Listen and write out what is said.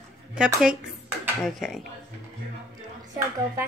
Cupcakes? Okay. So go back.